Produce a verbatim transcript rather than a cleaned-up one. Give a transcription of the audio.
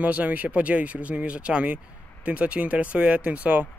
Możemy się podzielić różnymi rzeczami, tym, co Cię interesuje, tym, co